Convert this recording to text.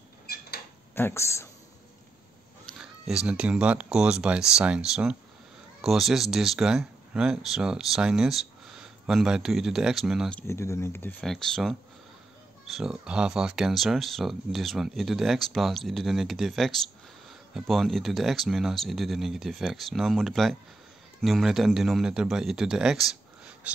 X is nothing but cos by sine. So cos is this guy, right? So sine is 1 by 2 e to the x minus e to the negative x. So half half cancel. So this one, e to the x plus e to the negative x upon e to the x minus e to the negative x. Now multiply numerator and denominator by e to the x.